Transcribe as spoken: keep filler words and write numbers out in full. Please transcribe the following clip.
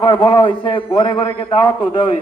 আবার বলা হয়েছে, ঘরে ঘরে কে দাওয়াতও দেওয়া হয়েছে।